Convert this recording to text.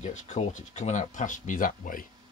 Gets caught, it's coming out past me that way.